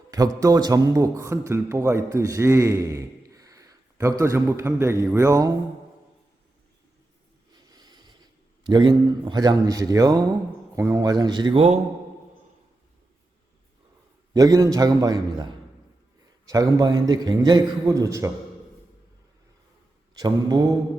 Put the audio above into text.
벽도 전부 큰 들보가 있듯이 벽도 전부 편백이고요. 여긴 화장실이요. 공용 화장실이고 여기는 작은 방입니다. 작은 방인데 굉장히 크고 좋죠. 전부.